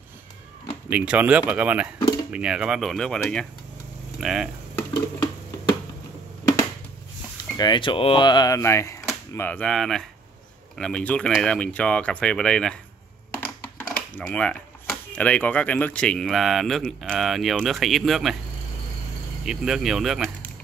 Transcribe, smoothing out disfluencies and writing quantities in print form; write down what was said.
Mình cho nước vào các bạn này. Mình nhờ các bác đổ nước vào đây nhé. Đấy. Cái chỗ này mở ra này là mình rút cái này ra, mình cho cà phê vào đây này. Đóng lại. Ở đây có các cái mức chỉnh là nước nhiều nước hay ít nước này. Ít nước, nhiều nước này.